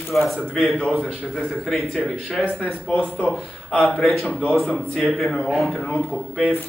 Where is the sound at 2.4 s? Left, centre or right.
Left.